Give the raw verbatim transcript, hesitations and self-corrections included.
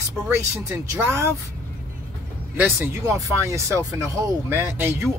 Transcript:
Aspirations and drive, listen, you're gonna find yourself in the hole, man. And you